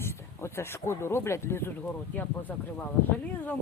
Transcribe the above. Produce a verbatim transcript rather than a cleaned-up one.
Оце шкоду роблять, лізуть в город. Я позакривала желізом.